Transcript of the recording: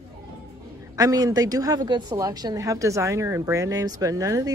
I mean, they do have a good selection. They have designer and brand names, but none of